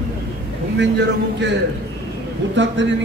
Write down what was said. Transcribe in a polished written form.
국민 여러분께 부탁드리는.